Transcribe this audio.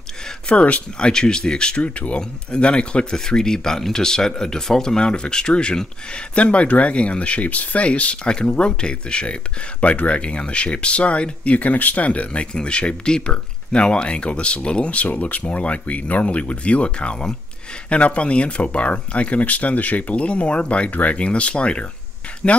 First, I choose the Extrude tool, and then I click the 3D button to set a default amount of extrusion. Then by dragging on the shape's face, I can rotate the shape. By dragging on the shape's side, you can extend it, making the shape deeper. Now I'll angle this a little so it looks more like we normally would view a column. And up on the info bar, I can extend the shape a little more by dragging the slider. Now